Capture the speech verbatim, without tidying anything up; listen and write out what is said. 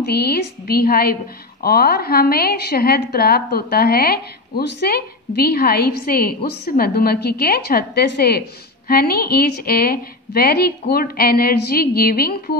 This beehive. और हमें शहद प्राप्त होता है उस बीहाइव से, उस मधुमक्खी के छत्ते से। Honey is a very good energy giving food.